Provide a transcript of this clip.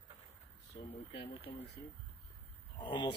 Slow-mo camera coming soon? Almost.